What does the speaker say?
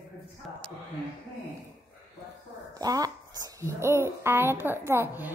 That is, I put the